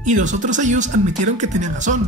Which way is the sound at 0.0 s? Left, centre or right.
Right.